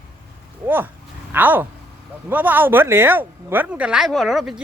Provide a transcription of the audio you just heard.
โอ้ เอา บ่เอาเบิดแล้ว เบิดมันก็หลายโพดแล้วเนาะ เป็น